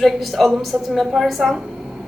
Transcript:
Sürekli işte alım satım yaparsan.